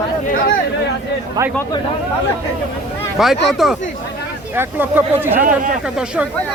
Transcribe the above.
ভাই কত? ভাই কত? 1,25,000 টাকা দর্শক।